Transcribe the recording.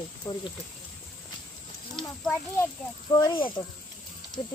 பொரிக்கட்டு. பொரியட்டு.